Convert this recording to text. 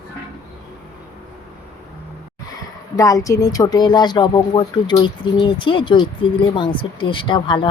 ডালচিনি, ছোটো এলাচ, লবঙ্গ, একটু জয়িত্রী নিয়েছি। জয়িত্রী দিলে মাংসের টেস্টটা ভালো।